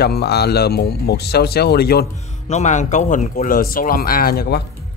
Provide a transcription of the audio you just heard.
L166 Horizon. Nó mang cấu hình của L65A nha các bác.